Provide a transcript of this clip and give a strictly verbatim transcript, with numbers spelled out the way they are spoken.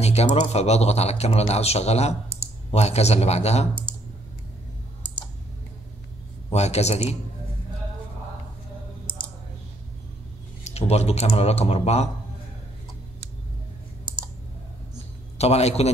كاميرا، فبضغط على الكاميرا اللي أنا عاوز اشغلها، وهكذا اللي بعدها، وهكذا دي، وبرده كاميرا رقم أربعة. طبعا الايقونة.